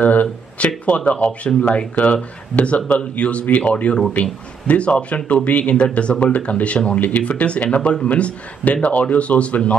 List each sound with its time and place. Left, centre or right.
0.0 s speech: left